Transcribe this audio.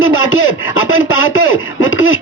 बाकी आहेत. आपण पाहतोय उत्कृष्ट.